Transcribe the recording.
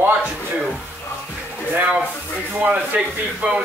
Watch it too. Now, if you want to take beef bones